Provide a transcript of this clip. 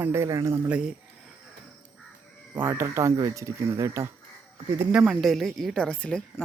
മണ്ടയിലാണ് നമ്മൾ ഈ water tank വെച്ചിരിക്കുന്നത് കേട്ടോ. അപ്പോൾ ഇതിന്റെ മണ്ടയിൽ ഈ ടെറസിൽ.